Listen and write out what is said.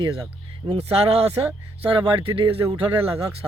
নিয়ে যাক, এবং চারা আছে, চারা বাড়িতে নিয়ে যে উঠানে লাগাক।